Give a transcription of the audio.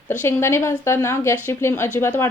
तर शेंगदाणे भाजताना गॅसची फ्लेम अजिबात